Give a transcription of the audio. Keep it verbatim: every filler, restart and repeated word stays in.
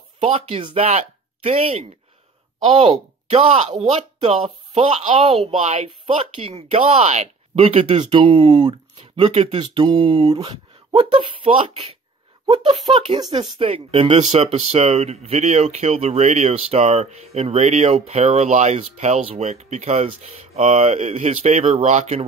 Fuck is that thing? Oh god, what the fuck? Oh my fucking god! Look at this dude. Look at this dude. What the fuck? What the fuck is this thing? In this episode, Video killed the radio star and radio paralyzed Pelswick because uh, his favorite rock and